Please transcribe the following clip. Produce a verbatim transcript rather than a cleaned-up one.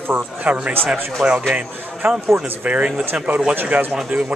For however many snaps you play all game. How important is varying the tempo to what you guys want to do, and what